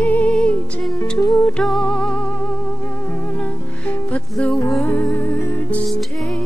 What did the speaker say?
Into dawn, but the words stay.